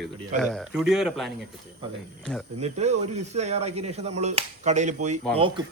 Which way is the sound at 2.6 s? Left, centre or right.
Centre.